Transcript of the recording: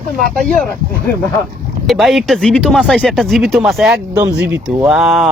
ভাই একটা জীবিত মাছ আইছে, একটা জীবিত মাছ, একদম জীবিত।